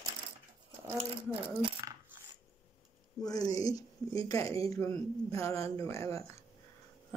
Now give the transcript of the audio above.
I have one of these. You get these from Poundland or whatever.